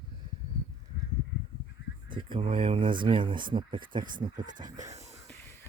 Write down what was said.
Tylko mają na zmianę snopek tak, snopek tak.